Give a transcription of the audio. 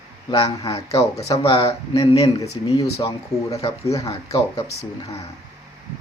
ล่าง59ก็ซ้ำว่าเน้นๆก็สิมีอยู่2คู่นะครับ คือ59กับ05